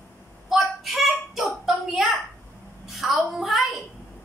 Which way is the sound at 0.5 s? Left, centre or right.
Centre.